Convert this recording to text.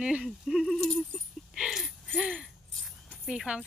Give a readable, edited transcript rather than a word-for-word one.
มีความ